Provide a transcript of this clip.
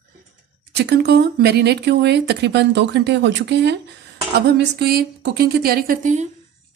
Chicken को marinate किए हुए तकरीबन 2 घंटे हो चुके हैं। अब हम इसकी कुकिंग की तैयारी करते हैं।